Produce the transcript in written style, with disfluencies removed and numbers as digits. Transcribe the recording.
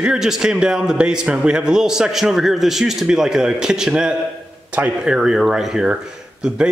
Here just came down the basement. We have a little section over here. This used to be like a kitchenette type area right here. The